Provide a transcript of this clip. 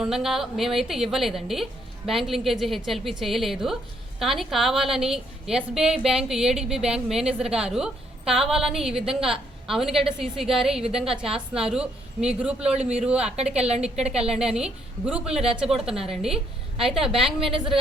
ఉండగా మేమైతే ఇవ్వలేదండి, bank linkage HLP చేయలేదు. కానీ కావాలని SBI bank ADB bank manager గారు కావాలని ఈ విధంగా అవనిగడ్డ సీసీ గారే ఈ విధంగా చేస్తున్నారు, మీ గ్రూప్లో వాళ్ళు మీరు అక్కడికి వెళ్ళండి ఇక్కడికి వెళ్ళండి అని గ్రూపులను రెచ్చగొడుతున్నారండి. అయితే ఆ బ్యాంక్ మేనేజర్